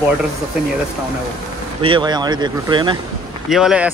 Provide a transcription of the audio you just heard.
Border से सबसे nearest town है वो। तो ये भाई हमारी देख लो ट्रेन है, ये वाले।